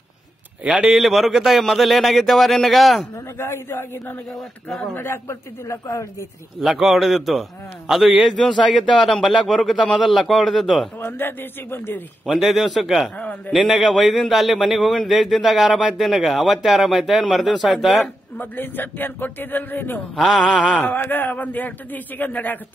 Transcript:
ಯಾಡಿ ಇಲ್ಲಿ ಬರೋಕಿಂತ ಮೊದಲು ಏನಾಗಿತ್ತವ ನಿನಗ? ನನಗ ಇದಾಗಿ ನನಗ ಒಟ್ಟು ನಡ್ಯಾಕ್ ಬರ್ತಿದ್ದಿಲ್ಲ, ಲಕ್ವ ಹೊಡೆದೈತ್ರಿ. ಲಕ್ವ ಹೊಡೆದಿತ್ತು. ಅದು ಎಷ್ಟ್ ದಿವಸ ಆಗಿತ್ತವ ನಮ್ ಬಲ್ಯಾಕ ಬರೋಕಿಂತ ಮೊದಲು ಲಕ್ವ ಹೊಡೆದಿದ್ದು? ಒಂದೇ ದಿವ್ಸಕ್ಕೆ ಬಂದೀವ್ರಿ. ಒಂದೇ ದಿವ್ಸಕ್ಕ? ನಿನಗ ವೈದಿಂದ ಅಲ್ಲಿ ಮನೆಗೆ ಹೋಗಿ ದೇಶದಿಂದಾಗ ಆರಾಮಾಯ್ತು ನಿನಗ? ಅವತ್ತೇ ಆರಾಮಾಯ್ತ ಏನ್ ಮರು ದಿವ್ಸ ಆಯ್ತಾ? ಮೊದ್ಲಿನ ಸರ್ತಿ ಏನ್ ಕೊಟ್ಟಿದ್ರಲ್ರಿ ನೀವು, ಹಾ ಹಾ ಹಾ ಅವಾಗ ಒಂದ್ 8 ದಿವ್ಸಿಗೆ ನಡ್ಯಾಕತ್ತಿ.